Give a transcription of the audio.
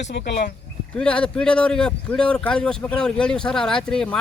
ಅದು PDOದವ್ರಿಗೆ, PDO ಕಾಳಜಿ ವಹಿಸ್ಬೇಕಾದ್ರೆ ಅವ್ರಿಗೆ ಹೇಳಿ ಸರ್, ರಾತ್ರಿ.